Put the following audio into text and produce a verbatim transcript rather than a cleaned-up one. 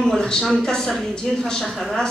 والخشم، كسر اليدين، فشخ الراس.